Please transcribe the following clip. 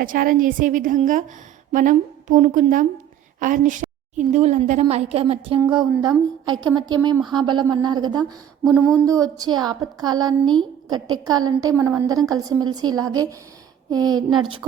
ప్రచారం చేసే విధంగా మనం పూనుకుందాం. అహర్నిశ హిందువులందరం ఐకమత్యంగా ఉందాం. ఐకమత్యమే మహాబలం అన్నారు కదా. మునుముందు వచ్చే ఆపత్కాలాన్ని గట్టెక్కాలంటే మనం అందరం కలిసిమెలిసి ఇలాగే నడుచుకో.